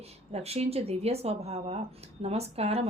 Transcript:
రక్షించు దివ్య స్వభావ నమస్కారం.